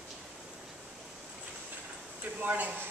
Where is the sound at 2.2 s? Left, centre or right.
Right.